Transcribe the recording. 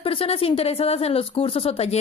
Personas interesadas en los cursos o talleres.